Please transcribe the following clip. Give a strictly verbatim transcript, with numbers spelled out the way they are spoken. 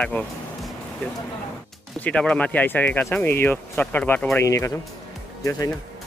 आएको सिटाबाट माथि आइसकेका छौँ। यो सर्टकट बाटोबाट हिँडेका छौँ, जो छैन।